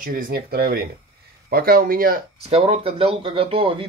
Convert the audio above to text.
Через некоторое время. Пока у меня сковородка для лука готова, вид